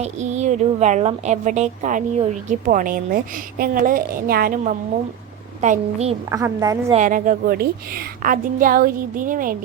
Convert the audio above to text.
ഈ ഒരു വെള്ളം എവിടേക്കാണ് ഈ ഒഴുകി പോണേന്ന് ഞാനും മമ്മും തൻവിയും ഹംദാനും സയാനൊക്കെ കൂടി അതിന്റെ ആ ഒരു ഇതിന് വേണ്ടി.